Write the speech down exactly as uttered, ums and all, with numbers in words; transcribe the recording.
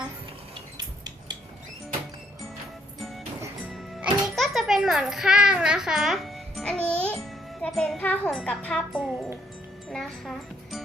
อันนี้ก็จะเป็นหมอนข้างนะคะ อันนี้จะเป็นผ้าห่มกับผ้าปู นะคะ